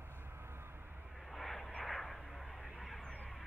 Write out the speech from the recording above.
(no speech)